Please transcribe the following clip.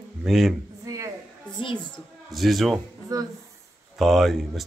مين؟ زياد. زيزو. زيزو. زوز. طيب.